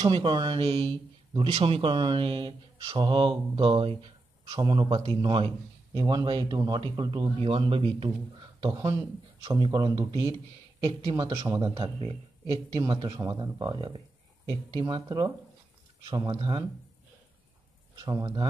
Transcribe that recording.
এই দুটি সমীকরণের সহগদ্বয় সমানুপাতি নয়, a1 by a2 not equal to b1 by b2, তখন সমীকরণ দুটির একটি মাত্র সমাধান থাকবে, একটি মাত্র সমাধান পাওয়া যাবে, একটি মাত্র সমাধান।